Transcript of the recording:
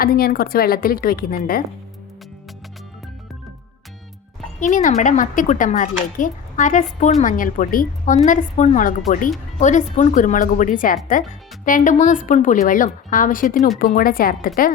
അത് ഞാൻ കുറച്ച് വെള്ളത്തിലിട്ട് വെക്കുന്നുണ്ട്. ഇനി നമ്മുടെ മത്തിക്കുട്ടന്മാരിലേക്ക് 1/2 സ്പൂൺ മഞ്ഞൾപ്പൊടി, 1.5 സ്പൂൺ മുളക് പൊടി, 1 സ്പൂൺ കുരുമുളക് പൊടി ചേർത്ത് 2-3 സ്പൂൺ പുളിവെള്ളവും ആവശ്യത്തിന് ഉപ്പും കൂടെ ചേർത്തിട്ട്